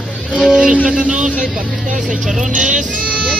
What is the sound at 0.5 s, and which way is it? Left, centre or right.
Music, right.